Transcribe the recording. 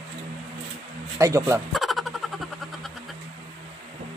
Ay, joke lang.